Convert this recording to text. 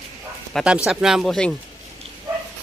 Pa-thumbs up na, bossing.